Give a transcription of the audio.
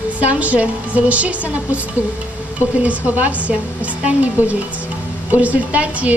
Сам же залишився на посту, поки не сховався останній боєць. У результаті.